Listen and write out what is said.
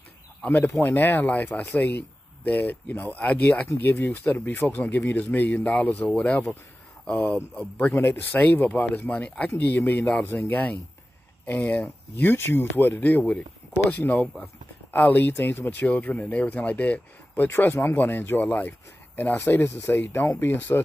I'm at the point now in life, I say that, you know, I can give you, instead of be focused on giving you this $1 million or whatever, breaking my neck to save up all this money, I can give you $1 million in game. And you choose what to deal with it. Of course, you know, I leave things to my children and everything like that. But trust me, I'm going to enjoy life. And I say this to say, don't be in such